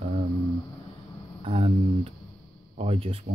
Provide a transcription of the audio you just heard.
And I just